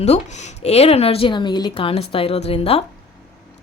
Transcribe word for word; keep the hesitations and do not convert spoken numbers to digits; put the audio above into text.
Air energy ನಮಗೆ ಇಲ್ಲಿ ಕಾಣಿಸ್ತಾ ಇರೋದ್ರಿಂದ.